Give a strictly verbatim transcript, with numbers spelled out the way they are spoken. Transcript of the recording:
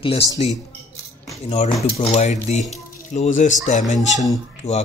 Meticulously in order to provide the closest dimension to our.